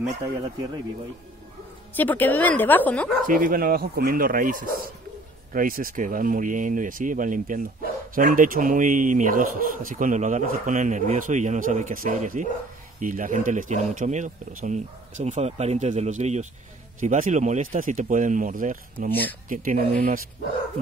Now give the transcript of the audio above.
Meta ahí a la tierra y viva ahí. Sí, porque viven debajo, ¿no? Sí, viven abajo comiendo raíces. Raíces que van muriendo y así, van limpiando. Son de hecho muy miedosos. Así cuando lo agarras se pone nervioso y ya no sabe qué hacer y así. Y la gente les tiene mucho miedo, pero son parientes de los grillos. Si vas y lo molestas, sí te pueden morder. No tienen unas